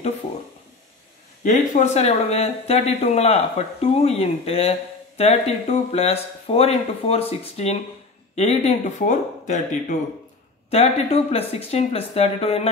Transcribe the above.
4 8 4 sir எவ்வளவு? 32ங்களா? அப்போ 2 into 32 plus 4 into 4 16, 8 into 4 32. 32 plus 16 plus 32 என்ன?